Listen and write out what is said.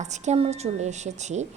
আজকে আমরা চলে এসেছি।